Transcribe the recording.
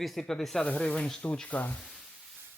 250 гривень штучка.